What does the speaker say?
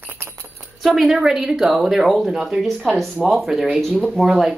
So, I mean, they're ready to go. They're old enough. They're just kind of small for their age. You look more like